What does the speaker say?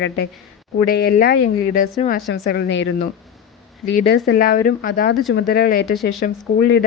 കൂടെ എല്ലാ യങ് ലീഡേഴ്സിനും ആശംസകൾ നേരുന്നു. ലീഡേഴ്സ് എല്ലാവരും അതാത് ചുമതലകളേറ്റ ശേഷം സ്കൂൾ ലീഡർ.